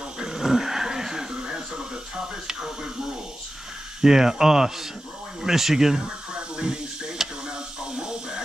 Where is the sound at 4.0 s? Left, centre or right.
Centre.